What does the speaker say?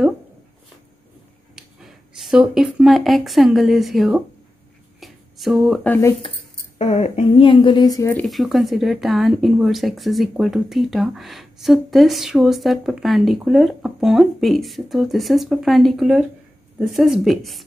So if my x angle is here, so any angle is here, if you consider tan inverse x is equal to theta, so this shows that perpendicular upon base. So this is perpendicular, this is base.